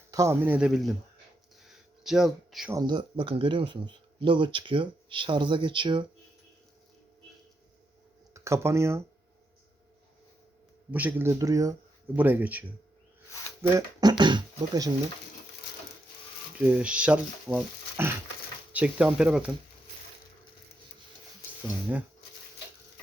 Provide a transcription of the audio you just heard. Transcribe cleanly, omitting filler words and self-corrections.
Tahmin edebildim. Cihaz şu anda bakın, görüyor musunuz? Logo çıkıyor. Şarja geçiyor. Kapanıyor. Bu şekilde duruyor ve buraya geçiyor. Ve bakın şimdi şarj var. Çektiği ampere bakın. Bir saniye.